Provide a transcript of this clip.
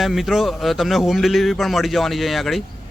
મિત્રો, તમને home delivery પણ મળી જવાની છે અહીંયા આગળ.